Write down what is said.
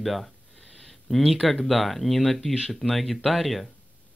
Никогда не напишет на гитаре.